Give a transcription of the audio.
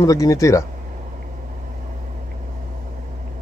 Τον κινητήρα.